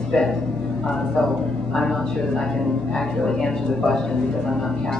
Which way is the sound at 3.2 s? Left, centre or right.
Centre.